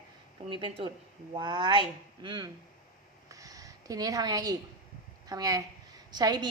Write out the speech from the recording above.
ตรงนี้เป็นจุด y ทีนี้ทำยังไงอีก ทำยังไง ใช้ b.